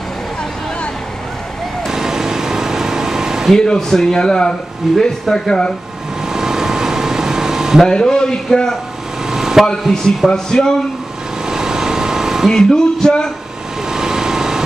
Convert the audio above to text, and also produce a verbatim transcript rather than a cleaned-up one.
Quiero señalar y destacar la heroica participación y lucha.